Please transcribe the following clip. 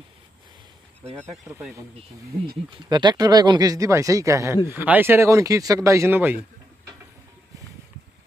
भैया ट्रैक्टर पे कौन खींचे? तो ट्रैक्टर पे कौन खींच दी भाई, सही कहा है। आई सेरे कौन खींच सकता इसने भाई।